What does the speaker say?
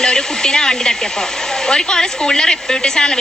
ഒരു കുട്ടീനെ വണ്ടി തട്ടിയപ്പോ അവർക്ക് ഓരോ സ്കൂളിലെ റെപ്യൂട്ടേഷൻ ആണ്.